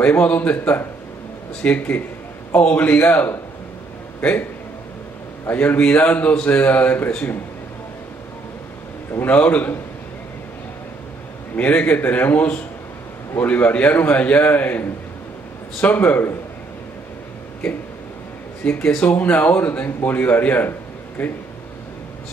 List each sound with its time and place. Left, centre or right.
0.0 s speech: left
5.5 s speech: left
9.2 s speech: left
11.5 s speech: left
18.8 s speech: centre
19.0 s speech: left